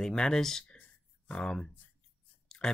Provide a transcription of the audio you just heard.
Matters. I